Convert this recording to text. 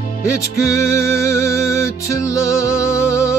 It's good to love.